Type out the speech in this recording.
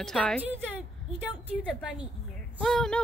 A tie. You don't do the bunny ears. Well, no.